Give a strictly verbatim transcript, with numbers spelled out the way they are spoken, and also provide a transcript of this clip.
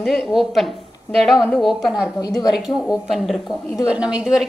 வந்து ஓப்பன், இந்த இடம் வந்து ஓப்பனாக இருக்கும். இது வரைக்கும் ஓப்பன் இருக்கும். இது வரை நம்ம இது வரைக்கும்.